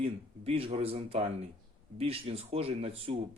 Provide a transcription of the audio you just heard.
Він більш горизонтальний, більш він схожий на цю.